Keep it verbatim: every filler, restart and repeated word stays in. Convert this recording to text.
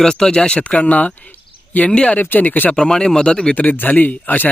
ग्रस्त ज्या शेतकऱ्यांना N D R एफच्या निकषाप्रमाणे मदत वितरित झाली, अशा.